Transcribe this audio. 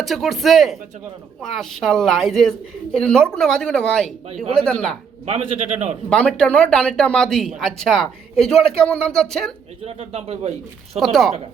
আচ্ছা করছে। বাচ্চা করানো। মাশাআল্লাহ, এই যে এটা নর কোনটা মাদি কোনটা ভাই? একটু বলে দেন না। বামে যেটা, এটা নর। বামেরটা নর, ডানেরটা মাদি। আচ্ছা, এই জোড়াটা কেমন দাম চাচ্ছেন? এই জোড়াটার দাম পড়বে ভাই কত? 1700 টাকা।